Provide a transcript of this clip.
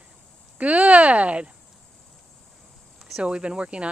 Good. So we've been working on